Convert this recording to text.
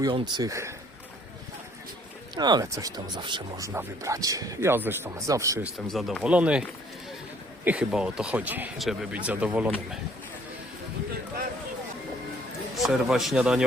Ale coś tam zawsze można wybrać. Ja zresztą zawsze jestem zadowolony i chyba o to chodzi, żeby być zadowolonym. Przerwa śniadaniowa.